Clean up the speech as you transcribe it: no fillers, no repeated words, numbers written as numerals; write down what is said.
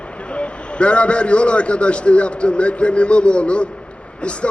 Beraber yol arkadaşlığı yaptığım Ekrem İmamoğlu, İstanbul.